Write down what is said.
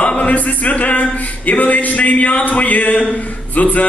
Всесвяте і величне ім'я Твоє, з Отцем.